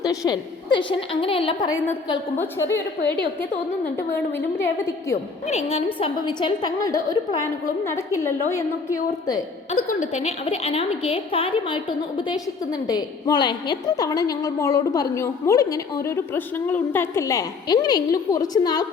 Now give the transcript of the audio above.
മുത്തശ്ശൻ അങ്ങനെയെല്ലാം പറയുന്നത് കേൾക്കുമ്പോൾ ചെറിയൊരു പേടിയൊക്കെ തോന്നുന്നുണ്ട് വേണുവിനും രേവതിക്കും. അങ്ങനെ എങ്ങാനും സംഭവിച്ചാൽ തങ്ങളുടെ ഒരു പ്ലാനുകളും നടക്കില്ലല്ലോ എന്നൊക്കെ ഓർത്ത്. അതുകൊണ്ട് തന്നെ അവർ അനാമികയെ കാര്യമായിട്ടൊന്ന് ഉപദേശിക്കുന്നുണ്ട്. മോളെ, എത്ര തവണ ഞങ്ങൾ മോളോട് പറഞ്ഞു, മോളിങ്ങനെ ഓരോരോ പ്രശ്നങ്ങൾ ഉണ്ടാക്കല്ലേ, എങ്ങനെയെങ്കിലും കുറച്ച് നാൾ